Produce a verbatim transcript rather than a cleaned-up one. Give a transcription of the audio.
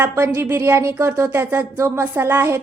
आपण जी बिर्याणी करतो त्याचा जो मसाला आहे.